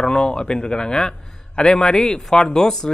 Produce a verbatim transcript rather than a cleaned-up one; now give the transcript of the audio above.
வரணும் அப்படின்னு இருக்கிறாங்க. அதே மாதிரி ஃபார் those.